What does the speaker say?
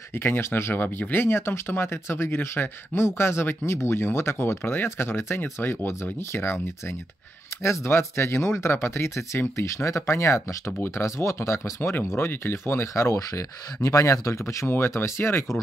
И, конечно же, в объявлении о том, что матрица выгоревшая, мы указывать не будем. Вот такой вот продавец, который ценит свои отзывы. Ни хера он не ценит. S21 Ultra по 37 тысяч. Но это понятно, что будет развод, но так мы смотрим, вроде телефоны хорошие. Непонятно только, почему у этого серый кружок.